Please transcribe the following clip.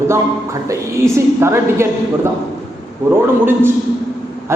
தான் கடைசி தர டிக்கெட், இவர் தான், இவரோடு முடிஞ்சு.